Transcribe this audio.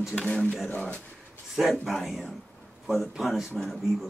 To them that are set by him for the punishment of evil.